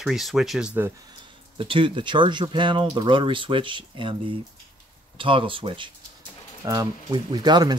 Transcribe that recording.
Three switches, the charger panel, the rotary switch, and the toggle switch. We've got them in.